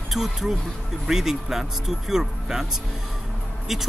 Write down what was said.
Two true breeding plants, two pure plants. Each